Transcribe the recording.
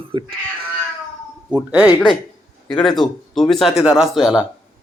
उठ. उठ. ए, इकडे इकडे. तू तू बी साथीदार असतो याला.